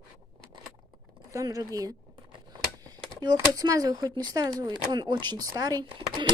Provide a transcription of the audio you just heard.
Потом другие. Его хоть смазывай, хоть не смазывай, он очень старый.